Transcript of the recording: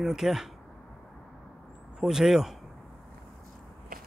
이렇게 보세요.